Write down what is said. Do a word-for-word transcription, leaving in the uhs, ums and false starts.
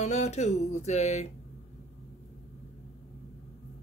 On a Tuesday.